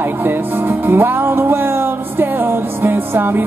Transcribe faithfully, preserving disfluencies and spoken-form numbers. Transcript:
Like this, and while the world will still dismiss, I'll be.